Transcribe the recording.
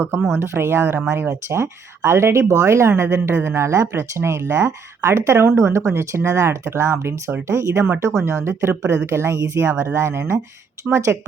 பக்கமும் வந்து ஃப்ரை ஆகுற மாதிரி வச்சேன். ஆல்ரெடி பாயில் ஆனதுன்றதுனால பிரச்சனை இல்லை. அடுத்த ரவுண்டு வந்து கொஞ்சம் சின்னதாக எடுத்துக்கலாம் அப்படின்னு சொல்லிட்டு இதை மட்டும் கொஞ்சம் வந்து திருப்புறதுக்கு எல்லாம் ஈஸியாக வருதா என்னென்னு சும்மா செக்.